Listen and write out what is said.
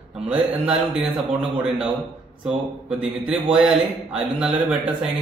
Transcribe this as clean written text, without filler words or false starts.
നമ്മൾ എന്നാലും ടീമിനെ സപ്പോർട്ടിന് കൂടെ ഉണ്ടാവും. സോ ഇപ്പൊ ദിമിത്രി പോയാല് അതിലും നല്ലൊരു ബെറ്റർ സൈനിങ്.